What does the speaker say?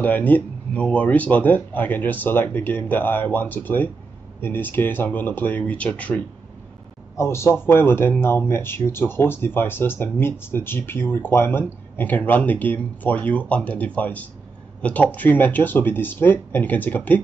That I need, no worries about that. I can just select the game that I want to play. In this case, I'm going to play Witcher 3. Our software will then now match you to host devices that meets the GPU requirement and can run the game for you on that device. The top 3 matches will be displayed and you can take a peek.